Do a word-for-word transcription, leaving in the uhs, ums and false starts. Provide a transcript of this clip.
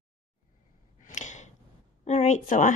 All right, so I